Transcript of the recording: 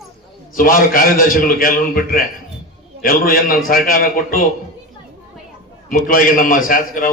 ಸುಮಾರು ಕಾರ್ಯದರ್ಶಿಗಳು ಕೆಲವ್ರನ್ನ ಬಿಟ್ಟರೆ ಎಲ್ಲರೂ ಏನು ನನ್ನ ಸಹಕಾರ ಕೊಟ್ಟು, ಮುಖ್ಯವಾಗಿ ನಮ್ಮ ಶಾಸಕರ.